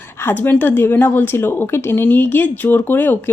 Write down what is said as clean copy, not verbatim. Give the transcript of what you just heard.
Husband তো দেবে না বলছিল, ওকে টেনে নিয়ে গিয়ে জোর করে ওকে।